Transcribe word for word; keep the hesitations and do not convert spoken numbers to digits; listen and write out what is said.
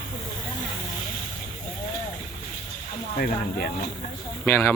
ไฟมันแดงๆเนาะ แม่นครับ